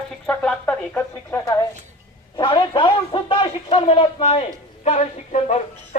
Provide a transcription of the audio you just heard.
शिक्षक लागतात, एकच शिक्षक आहे. शाळेत जाऊन सुद्धा शिक्षण मिळत नाही, कारण शिक्षण भर.